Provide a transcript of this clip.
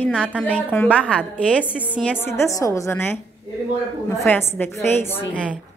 Combinar também com o barrado. Esse sim é Cida Souza, né? Não foi a Cida que fez? Sim. É.